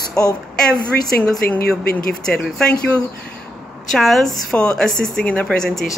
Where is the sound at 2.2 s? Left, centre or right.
Centre.